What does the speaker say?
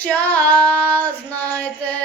Час знайти.